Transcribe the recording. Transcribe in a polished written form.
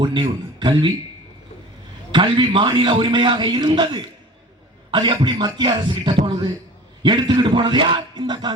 ஒன்னே ஒண்ணு, கல்வி. கல்வி மாநில உரிமையாக இருந்தது. அது எப்படி மத்திய அரசு கிட்ட போனது? எடுத்துக்கிட்டு போனது யார்? இந்த.